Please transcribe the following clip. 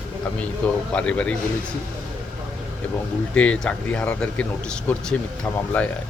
আমি তো বারে বারেই বলেছি, এবং উল্টে চাকরিহারাদেরকে নোটিশ করছে মিথ্যা মামলায়।